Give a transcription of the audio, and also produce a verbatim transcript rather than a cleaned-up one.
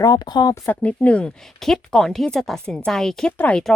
รอบคอบสักนิดหนึ่ง คิดก่อนที่จะตัดสินใจ คิดไตร่ตรอง